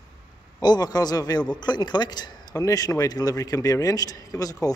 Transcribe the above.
All of our cars are available click and collect, or nationwide delivery can be arranged. Give us a call.